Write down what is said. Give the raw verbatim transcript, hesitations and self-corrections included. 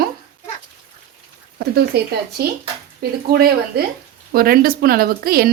தூள் சேர்த்தாச்சு. இது கூட வந்து ஒரு ரெண்டு ஸ்பூன் அளவுக்கு எண்ணெய்.